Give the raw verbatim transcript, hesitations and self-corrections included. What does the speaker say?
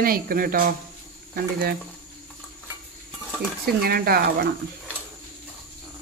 അയക്കണം കേട്ടോ, കണ്ടില്ലേ? ഇച്ചിങ്ങനെ ഉണ്ടാവണം.